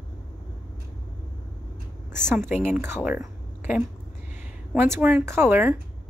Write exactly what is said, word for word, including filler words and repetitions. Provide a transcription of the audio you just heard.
something in color, okay? Once we're in color,